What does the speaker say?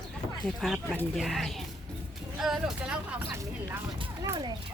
ให้ภาพบรรยาย เออหนูจะเล่าความฝันไม่เห็นเล่าเลย เล่าเลย